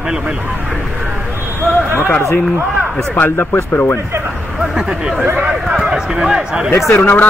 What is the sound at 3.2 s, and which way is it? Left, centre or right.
Speech, left.